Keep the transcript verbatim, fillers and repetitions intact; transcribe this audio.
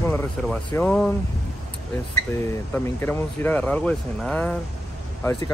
Con la reservación. Este, también queremos ir a agarrar algo de cenar. A ver si